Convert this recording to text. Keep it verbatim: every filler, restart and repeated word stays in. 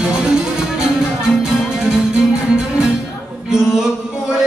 Dok.